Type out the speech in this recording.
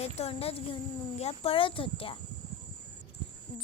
तोंडात घेऊन मुंग्या पळत होत्या.